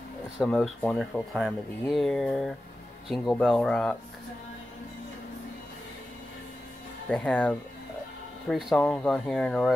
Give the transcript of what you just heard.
It's the most wonderful time of the year. Jingle Bell Rock. They have three songs on here in a row.